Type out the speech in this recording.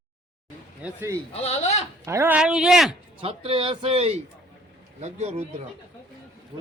80. હાલો, સારું છે. 36 80 લખજો રુદ્ર.